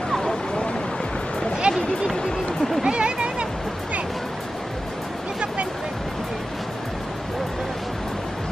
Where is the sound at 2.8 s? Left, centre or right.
Right.